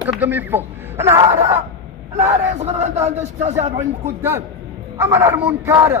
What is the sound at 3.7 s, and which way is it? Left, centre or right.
A man's voice, centre.